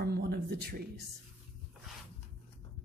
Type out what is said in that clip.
From one of the trees.